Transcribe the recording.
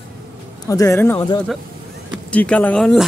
अझ हेर न, अझ अझ टिका लगाउनु।